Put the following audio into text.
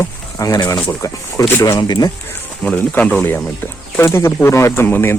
അങ്ങനെ വേണം കൊടുക്കാൻ. കൊടുത്തിട്ട് വേണം പിന്നെ നമ്മളിതിന് കൺട്രോൾ ചെയ്യാൻ വേണ്ടിയിട്ട്. അപ്പോഴത്തേക്ക് അത് പൂർണ്ണമായിട്ട് നമുക്ക്.